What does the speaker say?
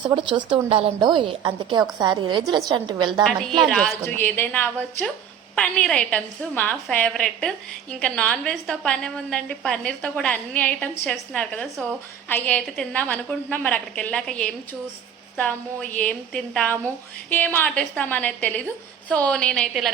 కూడా చూస్తూ ఉండాలండోయ్. అందుకే ఒకసారి వెజ్ రెస్టారెంట్కి వెళ్దామని ప్లాన్ చేసుకున్నాం. రాజు ఏదైనా అవ్వచ్చు, పన్నీర్ ఐటమ్స్ మా ఫేవరెట్. ఇంకా నాన్ వెజ్తో పనే ఉందండి, పన్నీర్తో కూడా అన్ని ఐటమ్స్ చేస్తున్నారు కదా. సో అవి అయితే తిందాం అనుకుంటున్నాం. మరి అక్కడికి వెళ్ళాక ఏం చూస్తాము, ఏం తింటాము, ఏం ఆర్డర్ ఇస్తాము అనేది తెలీదు. సో నేనైతే ఇలా.